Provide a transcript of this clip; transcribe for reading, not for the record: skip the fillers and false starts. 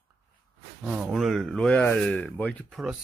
오늘 로얄 멀티플러스.